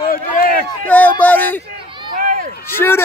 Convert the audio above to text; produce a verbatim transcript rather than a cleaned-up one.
Go, buddy! Shoot it!